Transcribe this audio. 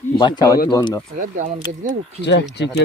বাচ্চা বাচ্চা বন্ধ।